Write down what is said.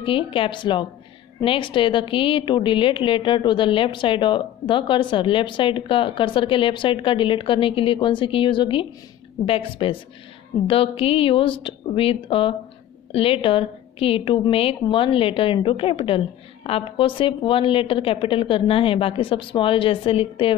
की caps lock. Next है the key to delete letter to the left side of the cursor. Left side का, cursor के left side का delete करने के लिए कौन सी की यूज होगी? Backspace. The key used with a letter key to make one letter into capital. आपको सिर्फ one letter capital करना है, बाकी सब स्मॉल जैसे लिखते हैं।